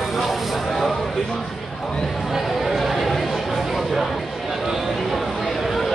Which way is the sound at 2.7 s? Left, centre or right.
Centre.